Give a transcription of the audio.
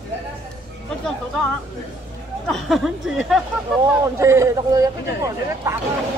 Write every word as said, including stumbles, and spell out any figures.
Có chân số đó. Chị. Ồ, chị, đâu rồi cái chỗ cái tạc.